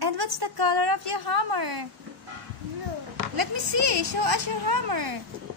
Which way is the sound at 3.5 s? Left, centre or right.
Right.